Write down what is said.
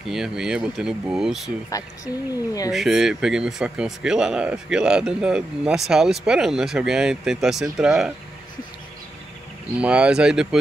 Faquinhas minhas, botei no bolso. Faquinhas. Puxei, peguei meu facão, fiquei lá dentro na sala esperando, né? Se alguém tentasse entrar. Mas aí depois.